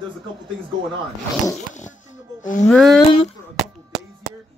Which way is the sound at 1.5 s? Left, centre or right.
Left.